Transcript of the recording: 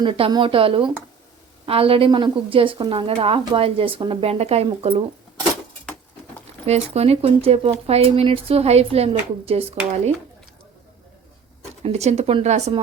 2 టమోటాలు, ఆల్రెడీ మనం కుక్ చేసుకున్నాం కదా, హాఫ్ బాయిల్ చేసుకున్న బెండకాయ ముక్కలు వేసుకొని కొంచెంసేపు ఒక 5 మినిట్స్ హై ఫ్లేమ్లో కుక్ చేసుకోవాలి. అంటే చింతపండు రసం.